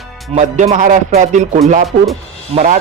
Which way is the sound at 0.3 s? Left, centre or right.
Right.